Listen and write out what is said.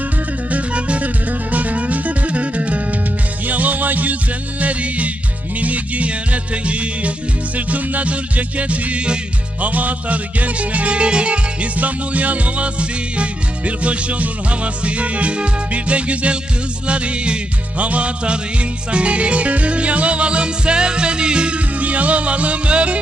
Yalova güzelleri, mini giyer eteği, sırtındadır ceketi, hava atar gençleri. İstanbul Yalovası, bir hoş olur havası, bir de güzel kızları, hava atar insanı. Yalovalım sev beni, Yalovalım öp.